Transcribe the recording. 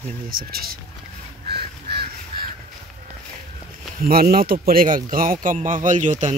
में ये सब चीज़। मानना तो पड़ेगा, गांव का माहौल जो होता है।